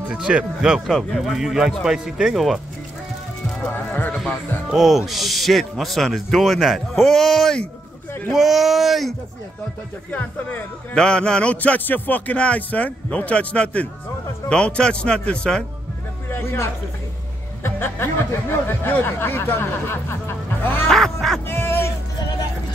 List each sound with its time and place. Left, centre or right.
0.1 s speech: centre
3.7 s speech: left
4.6 s speech: centre
11.0 s speech: centre
16.3 s a sound: left
17.6 s speech: left
20.8 s quack: centre
21.5 s music: left